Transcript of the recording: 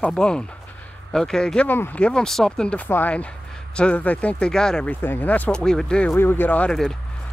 A bone. Okay, give them something to find so that they think they got everything. And that's what we would do. We would get audited.